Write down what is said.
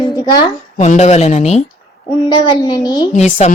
ఉండవలెనని ఉండవలనని. నీ.